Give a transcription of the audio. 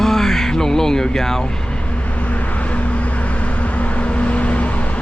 โล่งๆยาวๆ